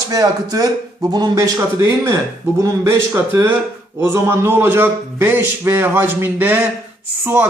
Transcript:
V akıtır? Bu bunun 5 katı değil mi? Bu bunun 5 katı. O zaman ne olacak? 5V hacminde su.